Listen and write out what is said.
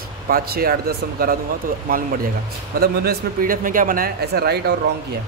5 6 8 10 सम करा दूंगा तो मालूम पड़ जाएगा। मतलब मैंने इसमें PDF में क्या बनाया, ऐसा राइट और रॉन्ग किया।